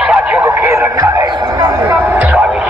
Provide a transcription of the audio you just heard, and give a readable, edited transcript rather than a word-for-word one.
साथियों को घेर रखा है। स्वामी।